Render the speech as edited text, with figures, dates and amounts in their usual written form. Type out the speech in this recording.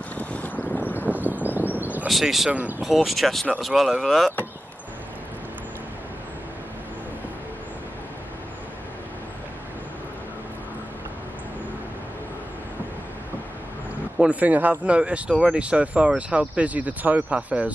I see some horse chestnut as well over there. One thing I have noticed already so far is how busy the towpath is.